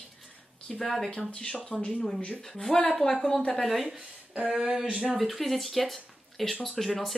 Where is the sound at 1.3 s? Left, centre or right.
Centre.